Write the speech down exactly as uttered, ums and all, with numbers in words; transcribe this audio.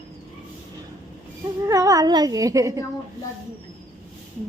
ভাল লাগে। আমার ব্ল্যাক বিউটি।